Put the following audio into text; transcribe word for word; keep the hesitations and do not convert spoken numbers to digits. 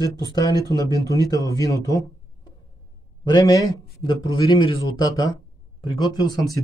След поставянето на бентонита във виното, време е да проверим резултата. Приготвил съм си.